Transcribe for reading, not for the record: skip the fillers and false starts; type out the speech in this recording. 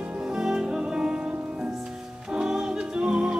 Meadows of